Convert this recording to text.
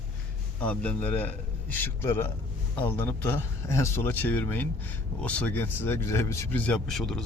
Amblemlere, ışıklara aldanıp da en sola çevirmeyin. Volkswagen size güzel bir sürpriz yapmış oluruz.